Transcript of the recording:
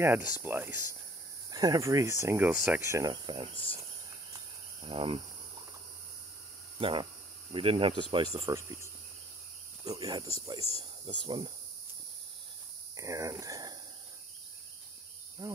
Had to splice every single section of fence. No, we didn't have to splice the first piece, but we had to splice this one. And well,